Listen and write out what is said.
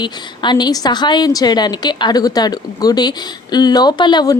అని సహాయం చేయడానికి అడుగుతాడు. గుడి లోపల ఉన్న.